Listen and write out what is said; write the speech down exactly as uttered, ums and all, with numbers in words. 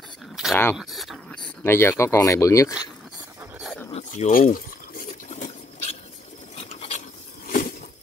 Đã không? Nãy giờ có con này bự nhất. Vô.